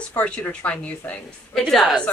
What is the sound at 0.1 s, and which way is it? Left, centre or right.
Speech, centre.